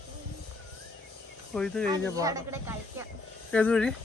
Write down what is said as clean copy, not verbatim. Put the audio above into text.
കൊയ്ത് കഴിഞ്ഞ പാടം. ഏതുവഴി?